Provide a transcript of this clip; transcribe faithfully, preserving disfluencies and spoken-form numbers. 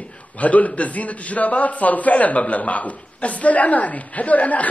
وهدول الدزينة جرابات صاروا فعلا مبلغ معقول. بس للأمانة هدول أنا.